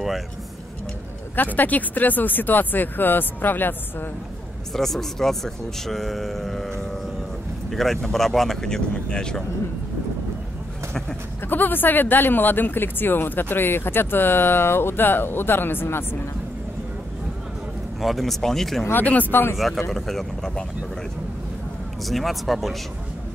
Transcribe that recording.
Бывает. Как в таких стрессовых ситуациях справляться? В стрессовых ситуациях лучше играть на барабанах и не думать ни о чем. Какой бы вы совет дали молодым коллективам, вот, которые хотят ударными заниматься именно? Молодым исполнителям, молодым исполнителям, да, которые хотят на барабанах играть. Заниматься побольше.